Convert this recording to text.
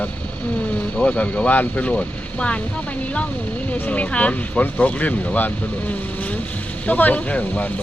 อืม เพราะว่าสันก็ว่านไปโลด หว่านเข้าไปในร่องอย่างนี้เลยใช่ไหมคะ ฝนตกลิ้นก็ว่านไปโลด อืมทุกคน ฝตแห้งว่าน